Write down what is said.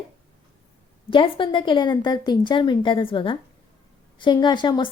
Gas बंद केल्यानंतर 3-4 मिनिटातच बघा शेंगा अशा मस्त.